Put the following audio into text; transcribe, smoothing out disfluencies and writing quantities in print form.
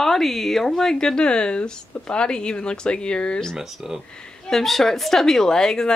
Body. Oh my goodness. The body even looks like yours. You're messed up. Them short, stubby legs.